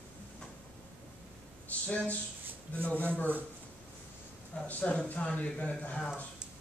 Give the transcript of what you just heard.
Since the November 7th time you had been at the house,